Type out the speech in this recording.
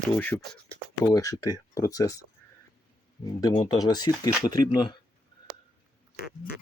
Того, щоб полегшити процес демонтажа сітки, потрібно.